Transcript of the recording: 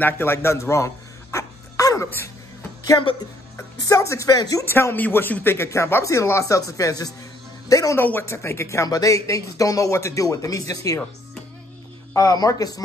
Acting like nothing's wrong. I don't know. Kemba, Celtics fans, you tell me what you think of Kemba. I'm seeing a lot of Celtics fans just, they don't know what to think of Kemba. They just don't know what to do with him. He's just here. Marcus